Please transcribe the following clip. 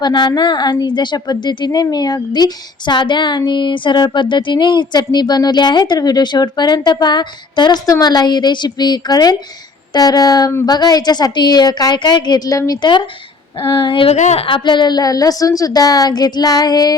पण आणा. आणि जशा पद्धतीने मी अगदी साध्या आणि सरळ पद्धतीने ही चटणी बनवली आहे, तर व्हिडिओ शेवटपर्यंत पहा, तरच तुम्हाला ही रेसिपी कळेल. तर बघा याच्यासाठी काय काय घेतलं मी. तर हे बघा, आपल्याला लसूणसुद्धा घेतला आहे.